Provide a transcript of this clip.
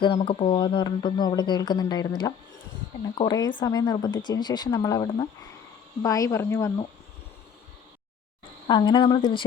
നമുക്ക് പോകാമെന്ന് പറഞ്ഞിട്ടൊന്നും അവൾ കേൾക്കുന്നുണ്ടായിരുന്നില്ല. പിന്നെ കുറേ സമയം നിർബന്ധിച്ചതിന് ശേഷം നമ്മളവിടുന്ന് ബായ് പറഞ്ഞു വന്നു. അങ്ങനെ നമ്മൾ തിരിച്ച്.